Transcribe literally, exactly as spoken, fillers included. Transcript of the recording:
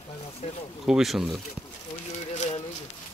খুবই সুন্দর।